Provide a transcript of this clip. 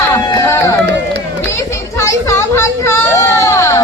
พี่สินชัย3,000ค่ะ